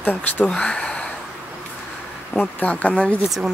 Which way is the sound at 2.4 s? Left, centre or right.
Left.